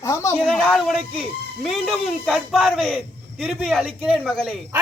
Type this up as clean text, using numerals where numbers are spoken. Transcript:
இதனால் உனக்கு மீண்டும் உன் கற்பார்வையை திருப்பி அளிக்கிறேன் மகளே.